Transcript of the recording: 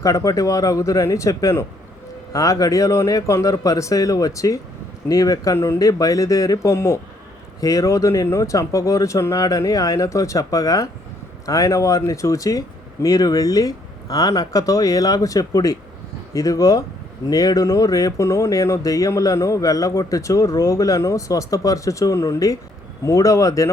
కడపటివారగుదురని చెప్పెను. ఆ గడియలోనే కొందరు పరిసయ్యులు వచ్చి, నీవిక్కడి నుండి బయలుదేరి పొమ్ము, హేరోదు నిన్ను చంపగోరుచున్నాడని ఆయనతో చెప్పగా, ఆయన వారిని చూచి, మీరు వెళ్ళి ఆ నక్కతో ఈలాగు చెప్పుడి, ఇదిగో, నేడును రేపును నేను దెయ్యములను వెళ్ళగొట్టుచు రోగులను స్వస్థపరచుచు నుండి మూడవ.